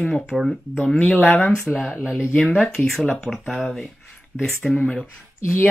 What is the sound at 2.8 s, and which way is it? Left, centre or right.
Speech, centre.